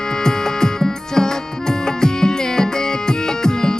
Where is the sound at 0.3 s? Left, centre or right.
Centre.